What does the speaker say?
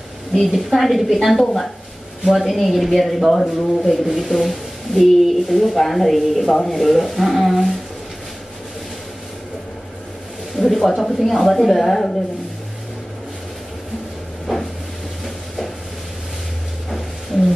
Di kan ada jepitan tuh nggak? Buat ini jadi biar dari bawah dulu kayak gitu-gitu. Di itu dulu kan, dari bawahnya dulu. Udah dikocok itunya obatnya. Udah. Ini.